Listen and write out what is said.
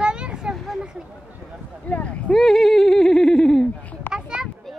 עכשיו בוא נחליט. לא. עכשיו.